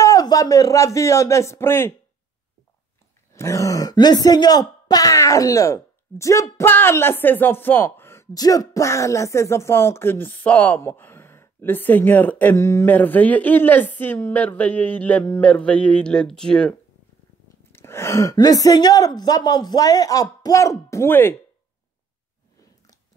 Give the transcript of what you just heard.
Va me ravir en esprit. Le Seigneur parle. Dieu parle à ses enfants. Dieu parle à ses enfants que nous sommes. Le Seigneur est merveilleux. Il est si merveilleux, il est merveilleux, il est Dieu. Le Seigneur va m'envoyer à Port-Bouët.